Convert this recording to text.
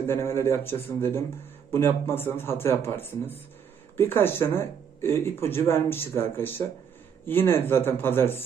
Denemeleri yapacaksınız dedim. Bunu yapmazsanız hata yaparsınız. Birkaç tane ipucu vermiştik arkadaşlar. Yine zaten pazartesi.